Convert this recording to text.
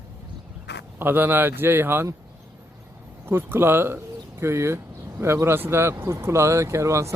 Adana Ceyhan Kurtkulağı Köyü ve burası da Kurtkulağı Kervansarayı.